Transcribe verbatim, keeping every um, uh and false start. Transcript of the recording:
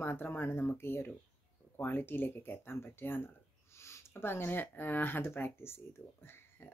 മാത്രമാണ് നമുക്ക് ഈ ഒരു ക്വാളിറ്റിയിലേക്കൊക്കെ എത്താൻ പറ്റുക എന്നുള്ളത്. അപ്പോൾ അങ്ങനെ അത് പ്രാക്ടീസ് ചെയ്തു.